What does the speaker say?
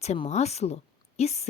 Це масло і сир.